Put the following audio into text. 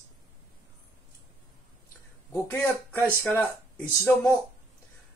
ご契約開始から一度も。